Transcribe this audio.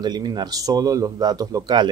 Eliminar solo los datos locales.